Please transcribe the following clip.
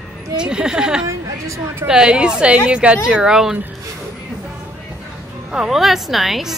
Yeah, you can try mine. I just want to try. He's saying you got your own. Oh, well, that's nice.